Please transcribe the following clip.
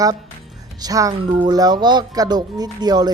ครับ ช่างดูแล้วก็กระดกนิดเดียวเลย